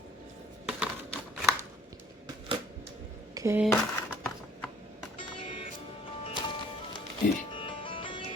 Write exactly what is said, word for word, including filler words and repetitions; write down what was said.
이렇게.